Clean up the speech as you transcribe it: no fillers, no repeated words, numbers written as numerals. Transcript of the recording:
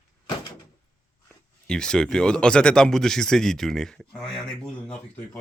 І все. Оце ти там будеш і сидіти у них. А я не буду, нафіг той.